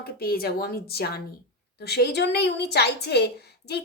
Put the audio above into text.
পেয়ে যাব, আমি জানি। তো সেই জন্যেই উনি চাইছে যে।